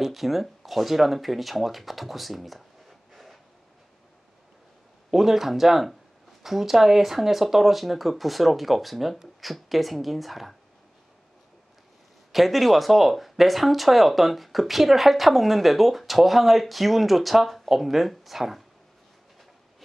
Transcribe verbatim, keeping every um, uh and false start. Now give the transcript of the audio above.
가리키는 거지라는 표현이 정확히 프토코스입니다. 오늘 당장 부자의 상에서 떨어지는 그 부스러기가 없으면 죽게 생긴 사람. 개들이 와서 내 상처에 어떤 그 피를 핥아먹는데도 저항할 기운조차 없는 사람.